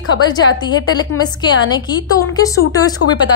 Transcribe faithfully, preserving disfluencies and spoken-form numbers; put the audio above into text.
खबर जाती है टेलेकमिस के आने की तो उनके सूटर्स को भी पता।